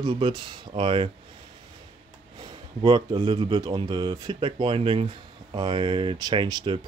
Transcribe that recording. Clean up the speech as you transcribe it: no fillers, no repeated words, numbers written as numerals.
Little bit. I worked a little bit on the feedback winding. I changed the